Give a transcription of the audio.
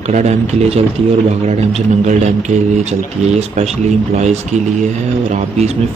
Bhakra dam के लिए चलती है और भाखड़ा डैम से नंगल डैम के लिए चलती है। ये स्पेशली एम्प्लॉयज़ के लिए है और आप भी इसमें।